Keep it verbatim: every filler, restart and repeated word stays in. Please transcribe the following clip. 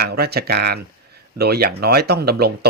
างราชการ โดยอย่างน้อยต้องดำรงต